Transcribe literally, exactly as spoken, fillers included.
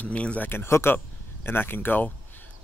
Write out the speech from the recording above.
Means I can hook up and I can go.